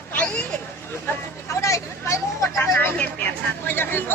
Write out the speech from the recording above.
ไป เขาได้ไปรู้ว่าจะหาเห็นแบบนั้นอยากให้เขา